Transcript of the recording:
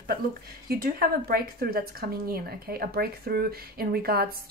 But look, you do have a breakthrough that's coming in, okay? A breakthrough in regards